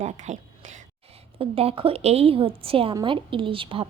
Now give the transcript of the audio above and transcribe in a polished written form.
দেখাই। তো দেখো, এই হচ্ছে আমার ইলিশ ভাপা।